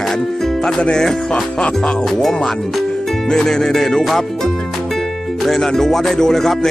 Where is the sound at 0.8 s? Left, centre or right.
Left.